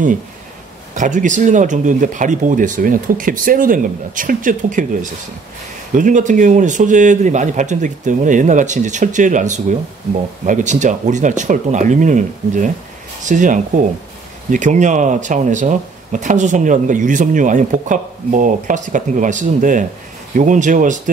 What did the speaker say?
가죽이 쓸려나갈 정도였는데 발이 보호됐어요. 왜냐면 toe cap 쇠로 된 겁니다. 철제 toe cap이 들어있었어요. 요즘 같은 경우는 소재들이 많이 발전됐기 때문에 옛날같이 이제 철제를 안 쓰고요. 뭐 말고 진짜 오리지널 철 또는 알루미늄을 이제 쓰지 않고 이제 경량 차원에서 뭐 탄소 섬유라든가 유리 섬유 아니면 복합 뭐 플라스틱 같은 걸 많이 쓰던데, 요건 제가 봤을 때.